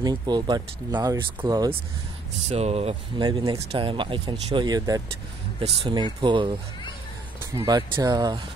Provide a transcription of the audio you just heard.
Swimming pool, but now it's closed, so maybe next time I can show you that the swimming pool. But.